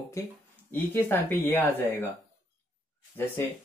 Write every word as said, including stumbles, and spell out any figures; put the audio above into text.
Okay, ई के स्थान पे ये आ जाएगा, जैसे।